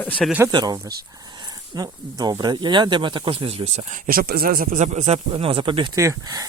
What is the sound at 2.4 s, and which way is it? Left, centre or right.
Speech, right.